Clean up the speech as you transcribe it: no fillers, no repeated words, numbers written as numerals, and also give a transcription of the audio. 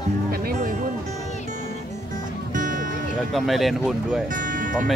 แต่ไม่รวยหุ้น แล้วก็ไม่เล่นหุ้นด้วย เพราะไม่